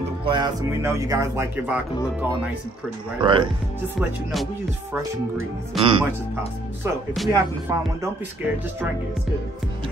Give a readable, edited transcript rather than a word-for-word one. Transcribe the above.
Glass, and we know you guys like your vodka to look all nice and pretty, right? Right. But just to let you know, we use fresh ingredients as much as possible. So if you happen to find one, don't be scared. Just drink it. It's good.